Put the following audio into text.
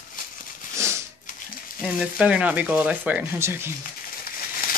And this better not be gold, I swear, no, I'm joking.